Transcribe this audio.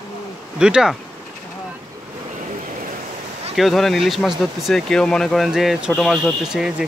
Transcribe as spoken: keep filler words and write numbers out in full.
দুইটা। কেউ ধরেন ইলিশ মাছ ধরতেছে, কেউ মনে করেন যে ছোট মাছ ধরতেছে। যে।